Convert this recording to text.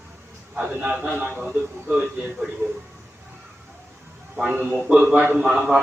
அதனால தான் நாங்கள் வந்து புக்கை வச்சே படிக்கிறோம். 30 பாட்டு மனப்பாடம்.